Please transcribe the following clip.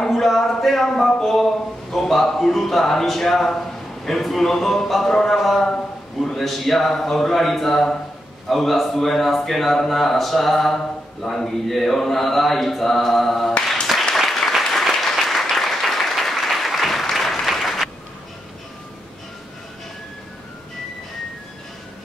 Angula artean bapo, kopa puruta anixa, entzun ondo patronala, burgesia jaurlaritza, hau da zuen azken arnasa, langile ona da hitza.